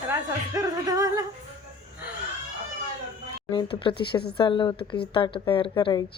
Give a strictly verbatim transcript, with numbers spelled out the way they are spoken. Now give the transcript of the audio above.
असंच करत होता मला. आणि इथं प्रतीक्षाचं चाललं होतं की ताटं तयार करायची.